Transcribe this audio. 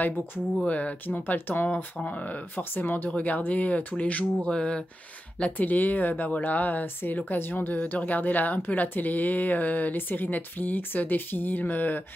Beaucoup, qui n'ont pas le temps forcément de regarder tous les jours la télé, ben voilà, c'est l'occasion de regarder un peu la télé, les séries Netflix, des films.